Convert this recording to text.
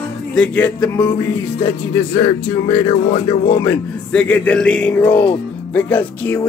They get the movies that you deserve. Tomb Raider, Wonder Woman. They get the leading roles because Kiwi.